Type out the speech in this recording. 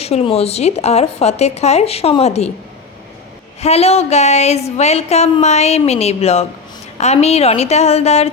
মসজিদ আর ফতে খায়ের সমাধি। Hello guys, welcome my mini blog. আমি রনিতা হালদার।